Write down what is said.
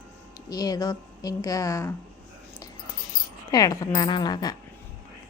ఏదో ఇంకా పెడుతున్నాను అలాగా.